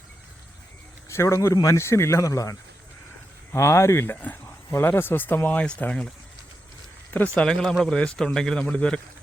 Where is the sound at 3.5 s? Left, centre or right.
Left.